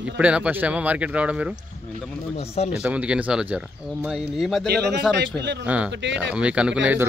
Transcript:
ఇప్పుడేనా ఫస్ట్ టైమా మార్కెట్ రావడం మీరు? ఎంతమందికి ఎన్నిసార్లు వచ్చారు? ఈ మధ్యలో 2 సార్లు వచ్చిపోయినా. మీకు అనుకునేవి.